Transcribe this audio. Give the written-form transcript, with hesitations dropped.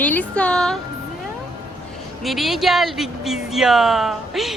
Melisa. Nereye geldik biz ya?